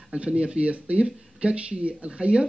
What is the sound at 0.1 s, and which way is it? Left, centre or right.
Speech, right.